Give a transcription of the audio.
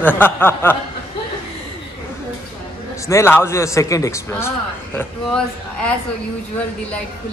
Snehal, how's your second experience? It was as usual delightful.